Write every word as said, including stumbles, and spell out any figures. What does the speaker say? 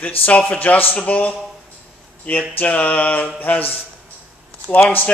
It's self-adjustable. It uh, has long